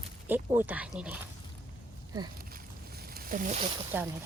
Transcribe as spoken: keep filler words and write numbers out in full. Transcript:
เอ๊ะอุ้ยตายนี่เลย ต้นนี้เอ๊ะพวกเจ้านี่